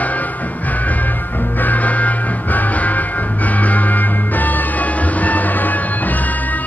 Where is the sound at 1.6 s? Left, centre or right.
Left.